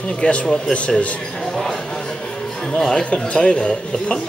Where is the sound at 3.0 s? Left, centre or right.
Left.